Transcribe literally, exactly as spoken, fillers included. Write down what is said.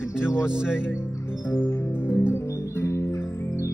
Do or say.